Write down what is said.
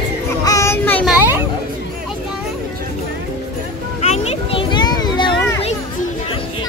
And my mother. I'm gonna stay alone with Gina.